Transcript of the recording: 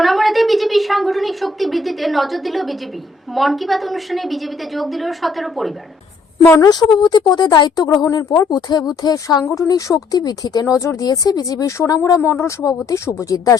সোনামুড়াতে বিজেপির সাংগঠনিক শক্তি বৃদ্ধিতে নজর দিল বিজেপি। মন কি বাত অনুষ্ঠানে বিজেপিতে যোগ দিল 17 পরিবার। মণ্ডল সভাপতি পদে দায়িত্ব গ্রহণের পর বুথে বুথে সাংগঠনিক শক্তি বৃদ্ধিতে নজর দিয়েছে বিজেপির সোনামুড়া মণ্ডল সভাপতি শুভজিৎ দাস।